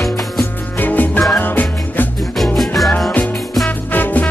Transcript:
Go brown, got to go brown.